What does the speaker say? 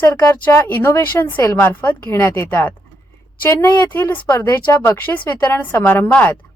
सरकारच्या इनोव्हेशन सेलमार्फत घेण्यात येतात. चेन्नई येथील स्पर्धेच्या बक्षीस वितरण समारंभात.